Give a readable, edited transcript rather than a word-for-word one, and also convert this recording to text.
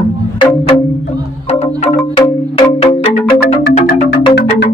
(no speech)